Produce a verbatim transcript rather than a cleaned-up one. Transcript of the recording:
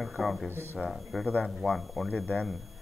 Count is uh, greater than one, only then.